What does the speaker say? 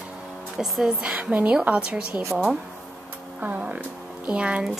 This is my new altar table, and